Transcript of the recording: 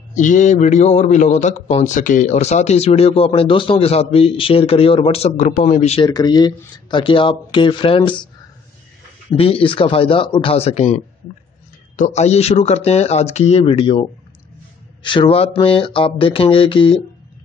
ये वीडियो और भी लोगों तक पहुंच सके। और साथ ही इस वीडियो को अपने दोस्तों के साथ भी शेयर करिए और व्हाट्सएप ग्रुपों में भी शेयर करिए ताकि आपके फ्रेंड्स भी इसका फ़ायदा उठा सकें। तो आइए शुरू करते हैं आज की ये वीडियो। शुरुआत में आप देखेंगे कि।